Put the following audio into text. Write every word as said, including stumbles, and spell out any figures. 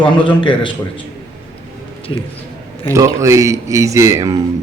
চুয়ান্ন জনকে অ্যারেস্ট করেছি। ঠিক। তো এই এই যে উম,